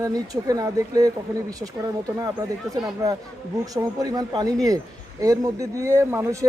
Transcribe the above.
নিজ চোখে না দেখলে কখনোই বিশ্বাস করার মতো না। আপনারা দেখতেছেন আমরা বুক সমপরিমাণ পানি নিয়ে এর মধ্যে দিয়ে মানুষের।